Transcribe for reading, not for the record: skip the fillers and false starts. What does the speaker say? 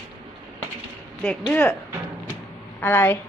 เด็กดื้อ อะไร